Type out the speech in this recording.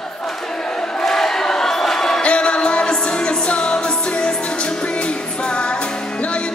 And I like to sing a song that says that you'll be fine. Now you.